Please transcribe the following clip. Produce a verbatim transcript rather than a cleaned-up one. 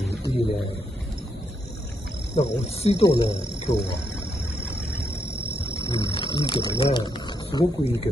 いいね。なんか落ち着いとうね、今日は。うん、いいけどね。すごくいいけど。